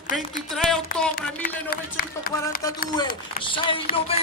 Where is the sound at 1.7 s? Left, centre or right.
Left.